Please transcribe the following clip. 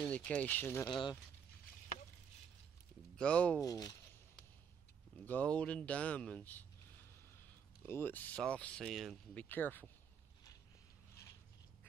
Indication of gold. Gold and diamonds. Oh, it's soft sand. Be careful.